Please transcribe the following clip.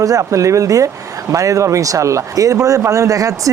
অনুযায়ী আপনার লেভেল দিয়ে বানিয়ে দিতে পারবো ইনশাআল্লাহ। এরপরে যে পাঞ্জাবি দেখাচ্ছি।